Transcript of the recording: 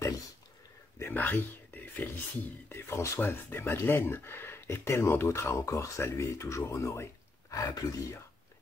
Nathalie, des Marie, des Félicie, des Françoises, des Madeleines, et tellement d'autres à encore saluer et toujours honorer, à applaudir.